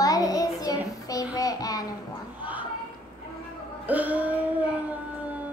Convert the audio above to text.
What is your favorite animal?